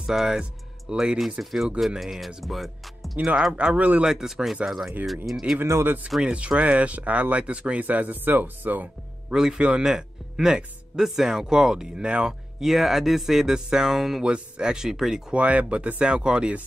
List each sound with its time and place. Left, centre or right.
0.1 s a man's voice: centre
0.4 s music: centre
1.4 s speech: centre
3.5 s speech: right
4.0 s a man's voice: centre
5.6 s speech: right
6.2 s speech: right
9.3 s a man's voice: centre
15.3 s speech: right